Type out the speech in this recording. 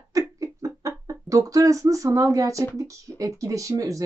Doktorasını sanal gerçeklik etkileşimi üzerine.